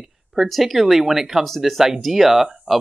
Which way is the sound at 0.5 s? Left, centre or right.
Centre.